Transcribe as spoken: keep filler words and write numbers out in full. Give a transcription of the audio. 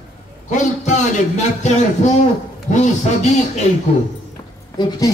كل طالب ما بتعرفوه هو صديق لكم.